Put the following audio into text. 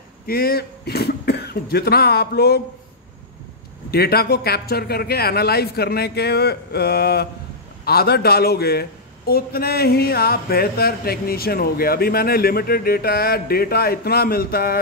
कि जितना आप लोग डेटा को कैप्चर करके एनालाइज करने के आदत डालोगे उतने ही आप बेहतर टेक्नीशियन हो गए। अभी मैंने लिमिटेड डेटा है, डेटा इतना मिलता है।